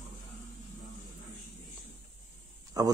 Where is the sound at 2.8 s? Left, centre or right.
Centre.